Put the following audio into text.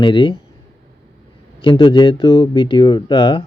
কিন্তু যেহেতু ভিডিওটা